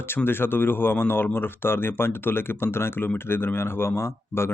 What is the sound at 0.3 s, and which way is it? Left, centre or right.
Speech, left.